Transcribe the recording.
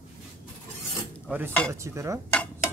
और इसे अच्छी तरह।